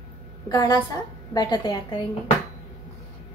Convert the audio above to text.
गाढ़ा सा बैटर तैयार करेंगे।